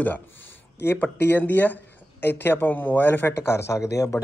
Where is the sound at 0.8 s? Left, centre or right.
Left.